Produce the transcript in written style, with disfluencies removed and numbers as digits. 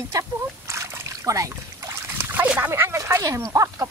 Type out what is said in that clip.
ចាប់ពោះគាត់ឯងភ័យដាក់មិនអញមិនភ័យឯងអត់ក៏។